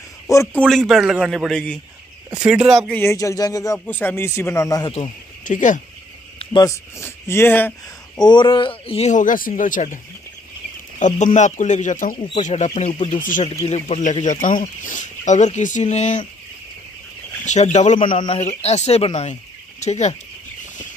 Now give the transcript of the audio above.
और cooling pad लगानी पड़ेगी। फीडर आपके यही चल जाएंगे अगर आपको सेमी EC बनाना है तो, ठीक है। बस ये है। और ये हो गया सिंगल शेड। अब मैं आपको लेके जाता हूँ ऊपर शेड, अपने ऊपर दूसरे शेड के लिए ऊपर लेके जाता हूँ। अगर किसी ने शेड डबल बनाना है तो ऐसे बनाएं, ठीक है।